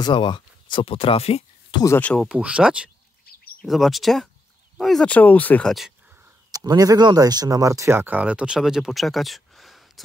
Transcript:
Pokazała, co potrafi. Tu zaczęło puszczać. Zobaczcie. No i zaczęło usychać. No nie wygląda jeszcze na martwiaka, ale to trzeba będzie poczekać, co